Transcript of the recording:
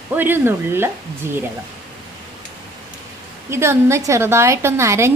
ഒരു നുള്ള് ജീരകം. ഇതൊന്ന് ചെറുതായിട്ടൊന്ന് അരഞ്ഞു.